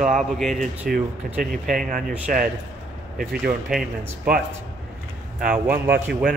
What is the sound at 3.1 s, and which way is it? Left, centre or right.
Speech, centre.